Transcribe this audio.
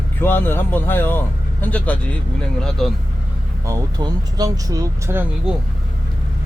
교환을 한번 하여 현재까지 운행을 하던 5톤 초장축 차량이고.